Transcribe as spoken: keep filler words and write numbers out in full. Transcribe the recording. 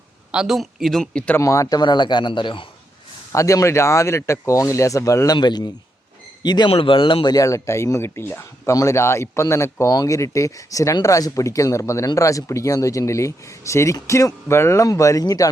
അതും ഇതും ഇത്ര മാറ്റം വരാനുള്ള കാരണം എന്താ അറിയോ? അത് നമ്മൾ രാവിലെ ഇട്ട കോങ്ങ് ലേശം വെള്ളം വലിഞ്ഞ്, ഇത് നമ്മൾ വെള്ളം വലിയാനുള്ള ടൈം കിട്ടില്ല. അപ്പം നമ്മൾ രാ ഇപ്പം തന്നെ കോങ്കിരിട്ട് പക്ഷെ രണ്ട് പ്രാവശ്യം പിടിക്കൽ നിർബന്ധം. രണ്ട് പ്രാവശ്യം പിടിക്കുക എന്ന് വെച്ചിട്ടുണ്ടെങ്കിൽ ശരിക്കും വെള്ളം വലിഞ്ഞിട്ടാണ്.